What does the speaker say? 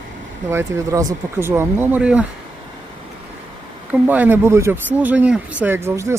Давайте відразу покажу вам номер його. Комбайни будуть обслужені, все як завжди.